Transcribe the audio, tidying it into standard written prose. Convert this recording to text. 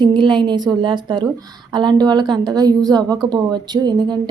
Single line వేసి వదిలేస్తారు. అలాంటి వాళ్ళకి అంతగా యూజ్ అవ్వకపోవచ్చు. ఎందుకంటే.